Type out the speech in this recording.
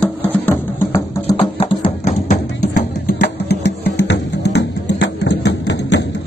(no speech)